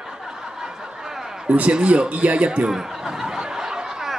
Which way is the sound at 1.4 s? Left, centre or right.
Right.